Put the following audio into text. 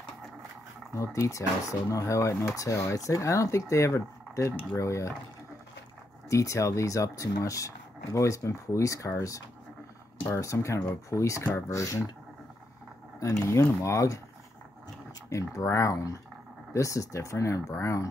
No details, so no headlight, no taillights. I don't think they ever did really detail these up too much. They've always been police cars, or some kind of a police car version. And the Unimog in brown. This is different in brown.